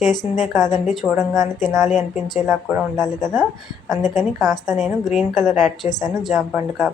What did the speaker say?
చేసిందే కాదండి, చూడంగానే తినాలి అనిపించేలా కూడా ఉండాలి కదా. అందుకని కాస్త నేను green colour add చేశాను జాంపండు.